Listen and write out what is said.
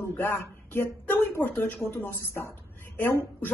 Lugar que é tão importante quanto o nosso estado. É um